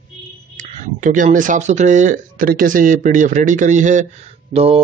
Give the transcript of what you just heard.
क्योंकि हमने साफ सुथरे तरीके से ये PDF ready करी है। तो।